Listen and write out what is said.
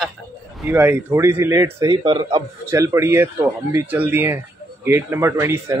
जी भाई थोड़ी सी लेट सही पर अब चल पड़ी है तो हम भी चल दिए हैं। Gate number 27।